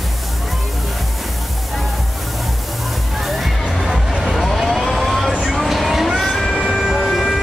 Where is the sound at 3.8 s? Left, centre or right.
Centre.